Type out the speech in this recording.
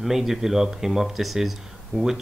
May develop hemoptysis, which